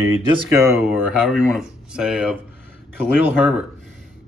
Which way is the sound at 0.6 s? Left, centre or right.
Centre.